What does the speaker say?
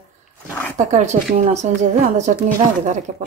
தக்காளி சட்னி நான் செஞ்சது, அந்த சட்னி தான் இதுக்கு அரைக்க போகிறேன்.